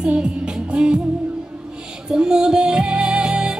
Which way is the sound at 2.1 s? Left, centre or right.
Centre.